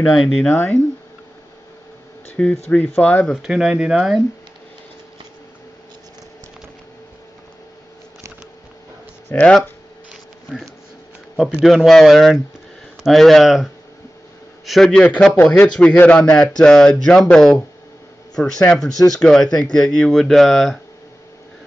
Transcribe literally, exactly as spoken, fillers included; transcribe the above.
ninety-nine. two three five of two ninety-nine. Yep. Hope you're doing well, Aaron. I uh, showed you a couple hits we hit on that uh, jumbo for San Francisco. I think that you would uh,